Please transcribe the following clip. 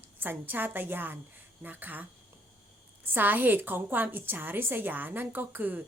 สัญชาตญาณนะคะ สาเหตุของความอิจฉาริษยานั่นก็คือ